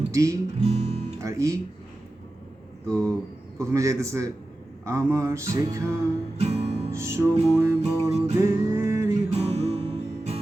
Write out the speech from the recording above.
D আর ই। তো প্রথমে যাইতেছে আমার শেখার সময় বড় দেরি হলো।